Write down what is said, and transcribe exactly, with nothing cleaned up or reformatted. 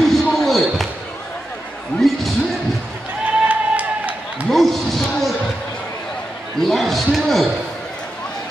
Seconden. Niek Smit. Joost Schalk. Lars Timmer.